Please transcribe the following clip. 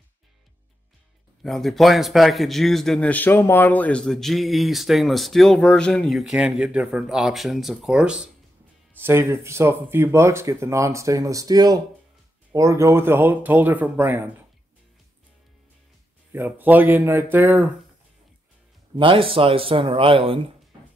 Now the appliance package used in this show model is the GE stainless steel version. You can get different options, of course. Save yourself a few bucks, get the non-stainless steel, or go with a whole different brand. You got a plug in right there. Nice size center island.